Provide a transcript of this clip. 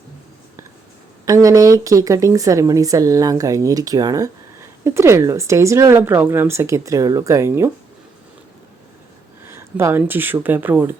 അങ്ങനെ cake cutting ceremonies എല്ലാം കഴിഞ്ഞിരിക്കുകയാണ്. ഇത്രയേ ഉള്ളൂ സ്റ്റേജിലുള്ള പ്രോഗ്രാംസൊക്കെ, ഇത്രയേ ഉള്ളൂ, കഴിഞ്ഞു. അപ്പോൾ അവൻ ടിഷ്യൂ പേപ്പർ കൊടുത്തു.